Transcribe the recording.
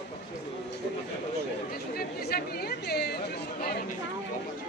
Je vais me déshabiller, mais je.